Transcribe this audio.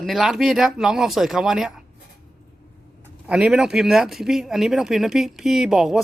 ในร้านพี่นะครับน้องลอง search คำว่าเนี้ย อันนี้ไม่ต้องพิมพ์นะที่พี่อันนี้ไม่ต้องพิมพ์นะพี่บอกว่า